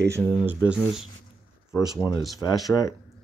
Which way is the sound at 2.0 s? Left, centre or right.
Centre.